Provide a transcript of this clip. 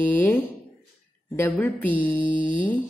P P.